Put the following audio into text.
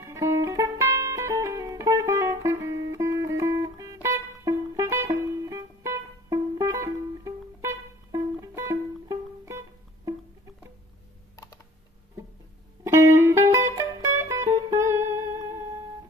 (no speech)